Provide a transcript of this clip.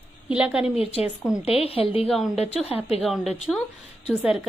ఇలా కానీ మీరు చేసుకుంటే హెల్తీగా ఉండొచ్చు, హ్యాపీగా ఉండొచ్చు. చూసారు.